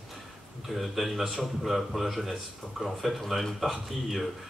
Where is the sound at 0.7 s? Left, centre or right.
Centre.